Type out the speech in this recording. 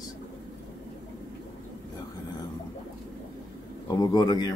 Look at them. Oh my god, I'm getting